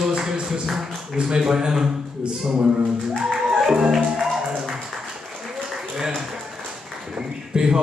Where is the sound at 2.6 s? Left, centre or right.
Right.